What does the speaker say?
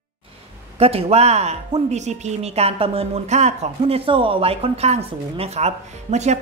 ก็ถือว่าหุ้น BCP มีการประเมินมูลค่าของหุ้นเอสโซเอาไว้ค่อนข้างสูงนะครับ เมื่อเทียบ